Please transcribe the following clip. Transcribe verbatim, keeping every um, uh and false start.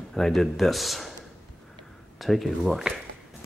And I did this. Take a look.